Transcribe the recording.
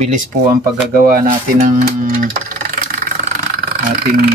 Bilis po ang paggagawa natin ng ating